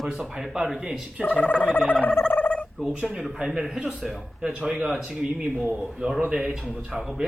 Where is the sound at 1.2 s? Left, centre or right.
Left.